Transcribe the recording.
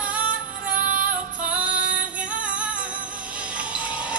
Harapannya.